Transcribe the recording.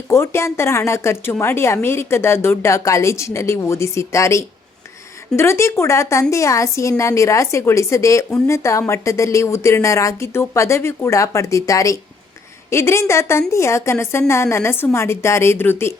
ಕೋಟ್ಯಾಂತರ ಹಣ ಖರ್ಚು ಮಾಡಿ ಅಮೆರಿಕದ ದೊಡ್ಡ ಕಾಲೇಜಿನಲ್ಲಿ ಓದಿಸಿದ್ದಾರೆ. ಧೃತಿ ಕೂಡ ತಂದೆಯ ಆಸೆಯನ್ನ ನಿರಾಸೆಗೊಳಿಸದೆ ಉನ್ನತ ಮಟ್ಟದಲ್ಲಿ ಉತ್ತೀರ್ಣರಾಗಿದ್ದು ಪದವಿ ಕೂಡ ಪಡೆದಿದ್ದಾರೆ. ಇದರಿಂದ ತಂದೆಯ ಕನಸನ್ನ ನನಸು ಮಾಡಿದ್ದಾರೆ ಧೃತಿ.